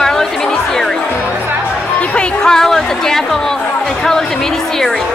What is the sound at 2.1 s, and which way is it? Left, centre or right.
Speech, centre.